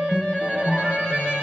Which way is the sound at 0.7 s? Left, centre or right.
Right.